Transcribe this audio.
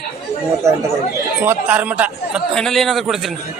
36 ಮಟ. ಮತ್ತು ಫೈನಲ್ ಏನಾದ್ರು ಕೊಡ್ತೀರಿ?